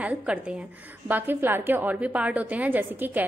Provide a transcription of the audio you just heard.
Help करते हैं। बाकी फ्लावर के और भी पार्ट होते हैं जैसे कि।